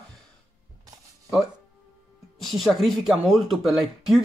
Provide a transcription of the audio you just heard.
Poi si sacrifica molto per lei, più.